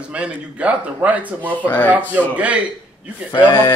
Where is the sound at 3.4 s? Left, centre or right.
Left.